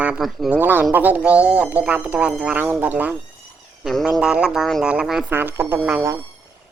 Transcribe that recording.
பார்ப்போம். நீங்களாம் எந்த சைடு போய் எப்படி பார்த்துட்டு வராங்கன்னு தெரில. நம்ம இந்த வரல போவோம், இந்த வரல போனால் ஷார்ட்கட்டும்பாங்க.